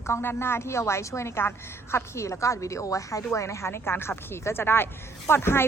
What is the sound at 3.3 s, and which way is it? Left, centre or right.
A woman's voice, left.